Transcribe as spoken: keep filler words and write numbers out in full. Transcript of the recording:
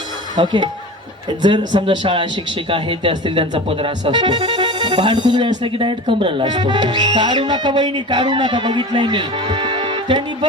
Okay, जर समजा शाळा शिक्षिका आहे ते असतील, त्यांचा पदर असा असतो. भांडकुदळे असला की डायरेक्ट कमराला असतो. काढू नका वहिनी, काढू नका, बघितलंय मी त्यांनी.